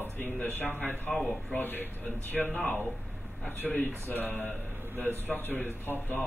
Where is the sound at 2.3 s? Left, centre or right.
Centre.